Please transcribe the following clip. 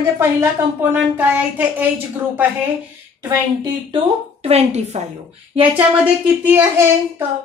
म्हणजे पहिला कंपोनंट काय आहे इथे? एज ग्रुप आहे 20 to 25. याच्यामध्ये किती आहे?